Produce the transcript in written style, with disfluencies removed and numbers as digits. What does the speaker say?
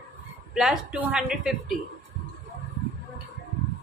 plus 250.